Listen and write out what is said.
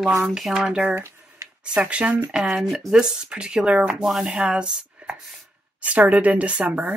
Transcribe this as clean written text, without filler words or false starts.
Long calendar section, and this particular one has started in December.